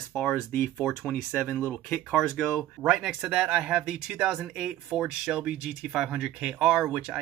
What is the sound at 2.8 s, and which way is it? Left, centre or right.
Speech, centre.